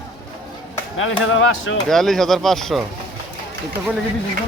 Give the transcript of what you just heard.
42,500। 42,500।